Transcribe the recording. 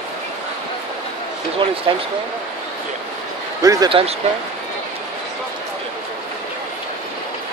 This one is Times Square? Yeah. Where is the Times Square?